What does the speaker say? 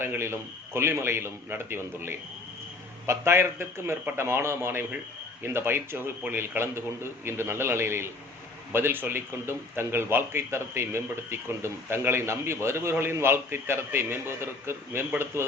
இடங்களிலும் கொல்லிமலையிலும் நடத்தி வந்துள்ளேன். 10,000த்திற்கும் மேற்பட்ட மாணவ மாணவிகள் இந்த பயிற்சி வகுப்புகளில் கலந்து கொண்டு இன்று நல்ல நிலையில் பதில் சொல்லிக்கொண்டும் தங்கள் வாழ்க்கை தரத்தை மேம்படுத்தி கொண்டும் தங்களை நம்பி வருபவர்களின் வாழ்க்கை தரத்தை மேம்படுத்துவதற்கு.